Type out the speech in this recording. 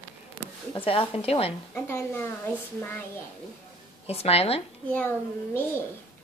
What's the elephant doing? I don't know. He's smiling. He's smiling? Yeah, me.